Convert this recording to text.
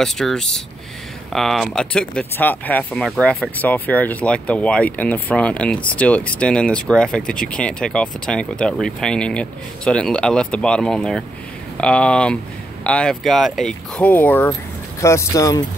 Busters. I took the top half of my graphics off here. I just like the white in the front and still extending this graphic that you can't take off the tank without repainting it. So I left the bottom on there. I have got a Core custom.